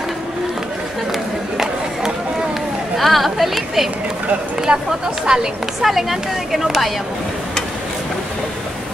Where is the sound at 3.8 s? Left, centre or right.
Right.